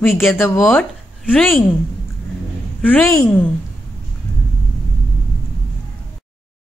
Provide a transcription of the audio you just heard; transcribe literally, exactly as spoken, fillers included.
We get the word ring. Ring.